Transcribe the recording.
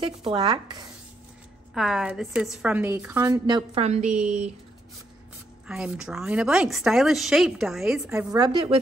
Black. This is from the I'm drawing a blank, Stylish Shape Dies. I've rubbed it with